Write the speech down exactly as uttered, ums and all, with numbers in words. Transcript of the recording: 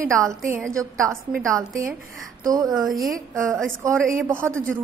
डालते हैं, जब टास्क में डालते हैं तो ये इसको, और ये बहुत ज़रूरी।